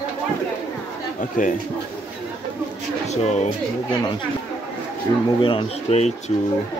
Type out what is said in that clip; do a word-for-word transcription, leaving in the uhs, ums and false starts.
Okay, so moving on, we're moving on straight to.